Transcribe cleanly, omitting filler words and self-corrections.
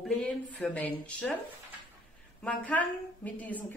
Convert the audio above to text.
Problem für Menschen. Man kann mit diesen